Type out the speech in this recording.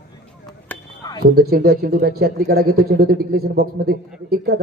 सुंदर चेंडू आहे, चेंडू बॅटची आतली कडा घेतो, चेंडू ते डिक्लेरेशन बॉक्स मध्ये एका.